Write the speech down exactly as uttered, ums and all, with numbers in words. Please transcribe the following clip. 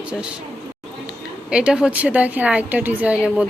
পঞ্চাশ। এটা হচ্ছে দেখেন আরেকটা ডিজাইনের মধ্যে।